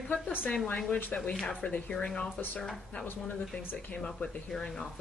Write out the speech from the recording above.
Put the same language that we have for the hearing officer? That was one of the things that came up with the hearing officer.